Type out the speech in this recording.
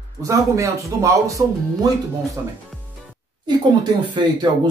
Os argumentos do Mauro são muito bons também. E como tenho feito em alguns